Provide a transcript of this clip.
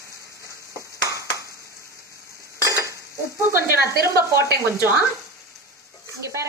உப்பு கொஞ்சம் நான் திரும்ப போட்டேன் கொஞ்சம். இங்க பாருங்க.